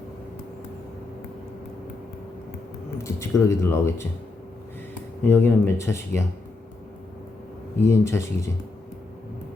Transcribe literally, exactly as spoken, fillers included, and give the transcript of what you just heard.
찌끄러기들 나오겠지. 여기는 몇 차식이야? 이 엔 차식이지.